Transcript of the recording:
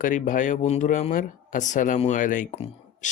ভাই ও বন্ধুরা আমার, আসসালামু আলাইকুম।